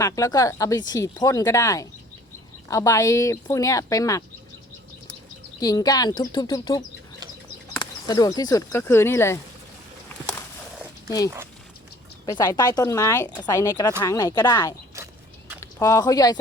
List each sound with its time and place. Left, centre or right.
0.0 s speech: centre
5.5 s speech: centre
8.0 s speech: centre
12.2 s speech: centre